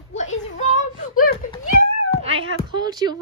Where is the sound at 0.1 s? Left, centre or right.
Centre.